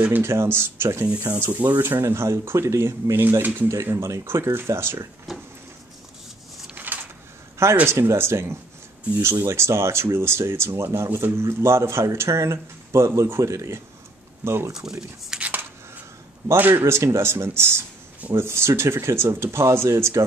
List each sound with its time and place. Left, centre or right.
0.2 s speech: right
1.4 s speech: right
3.2 s speech: right
3.6 s speech: right
5.3 s a sound: centre
6.7 s a sound: right
7.8 s speech: right
14.4 s speech: right
15.0 s speech: centre
16.7 s speech: right